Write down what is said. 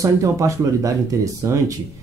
Tem uma particularidade interessante.